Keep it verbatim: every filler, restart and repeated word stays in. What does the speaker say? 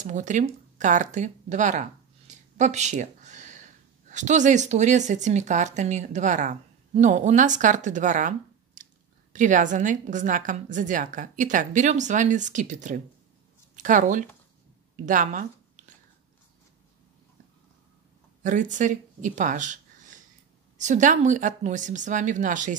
Смотрим карты двора. Вообще, что за история с этими картами двора? Но у нас карты двора привязаны к знакам зодиака. Итак, берем с вами скипетры. Король, дама, рыцарь и паж. Сюда мы относим с вами в нашей